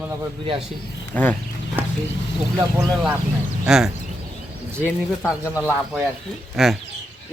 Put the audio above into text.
মনে করো 82, 80, ওগুলা বললে লাভ নাই। যে নিবে তার জন্য লাভ হয় আর কি।